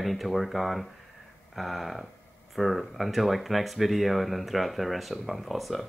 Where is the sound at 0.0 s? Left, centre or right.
Centre.